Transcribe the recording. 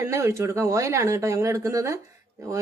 എണ്ണ ഒഴിച്ചു കൊടുക്കാം. ഓയിലാണ് കേട്ടോ ഞങ്ങൾ എടുക്കുന്നത്.